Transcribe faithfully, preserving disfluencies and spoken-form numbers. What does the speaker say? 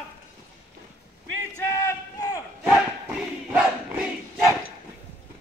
पीछे।